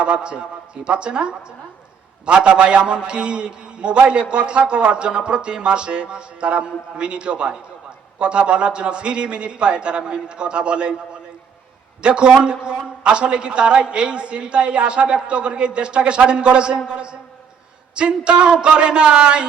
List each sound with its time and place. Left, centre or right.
0.0 s a man's voice: right